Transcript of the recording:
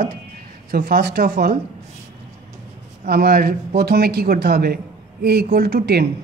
So first of all আমার প্রথমে কি করতে হবে? A equal to 10।